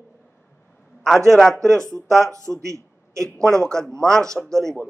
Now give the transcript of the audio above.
આજે રાત્રે સૂતા સુધી એક પણ વખત માર શબ્દ નહીં બોલો.